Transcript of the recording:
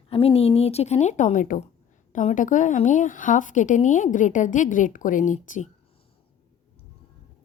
আমি নিয়ে নিয়েছি এখানে টমেটো। টমেটোকে আমি হাফ কেটে নিয়ে গ্রেটার দিয়ে গ্রেট করে নিচ্ছি।